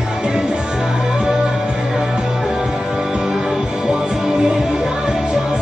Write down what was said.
And I want to live not just.